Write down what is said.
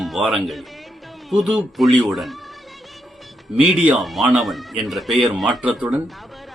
வாரங்கள் புது புலியுடன் மீடியா மாணவன் என்ற பெயர் மாற்றத்துடன்.